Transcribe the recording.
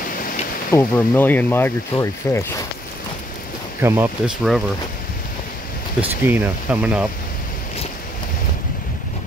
Over a million migratory fish come up this river, the Skeena coming up.